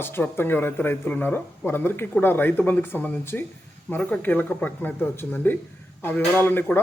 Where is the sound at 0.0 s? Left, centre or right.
Left.